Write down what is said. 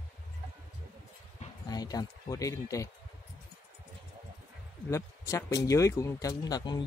200 bố trí bên trên. Lớp sắt bên dưới cũng chúng ta cũng.